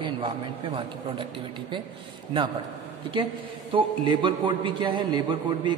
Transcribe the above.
Environment पे, वहाँ की प्रोडक्टिविटी पे ना पड़े। ठीक है, तो लेबर कोड भी क्या है, लेबर कोड भी।